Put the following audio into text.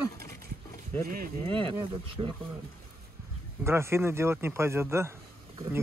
Нет, нет, это шлюха. Графины делать не пойдет, да?